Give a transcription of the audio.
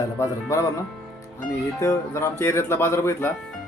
बाजारात, बरोबर ना? आणि इथं जर आमच्या एरियातला बाजार बघितला.